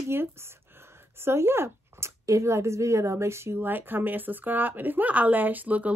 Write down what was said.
Gifts. So yeah, if you like this video though, make sure you like, comment, and subscribe. And if my eyelash look a